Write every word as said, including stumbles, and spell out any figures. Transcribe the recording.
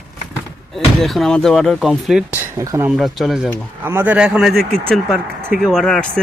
এই যে এখন আমাদের অর্ডার কমপ্লিট, এখন আমরা চলে যাব। আমাদের এখন এই যে কিচেন পার্ক থেকে অর্ডার আসছে।